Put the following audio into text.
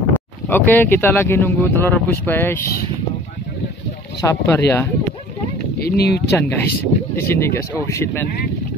Oke, kita lagi nunggu telur rebus, guys. Sabar ya. Ini hujan, guys. Di sini, guys. Oh shit, man.